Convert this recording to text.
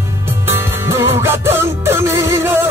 누가 뜸뜸이로.